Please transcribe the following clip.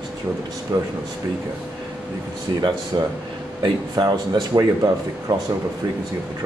Show the dispersion of the speaker. You can see that's 8,000. That's way above the crossover frequency of the